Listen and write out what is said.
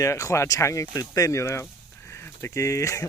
เนี่ยควานช้างยังตื่นเต้นอยู่นะครับ ตะกี้